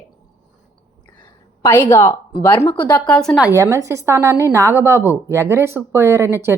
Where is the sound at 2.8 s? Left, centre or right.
Left.